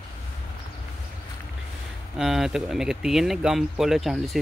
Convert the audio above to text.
එතකොට මේක තියෙන්නේ ගම්පොළ චණ්ඩිසිරි.